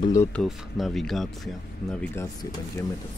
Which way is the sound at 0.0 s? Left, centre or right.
Centre.